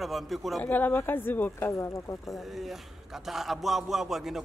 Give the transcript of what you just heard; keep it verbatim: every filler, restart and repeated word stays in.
Bampe collabo. Agala bakazi bokka babakwakola. Eh, kata abwabwabwa agenda.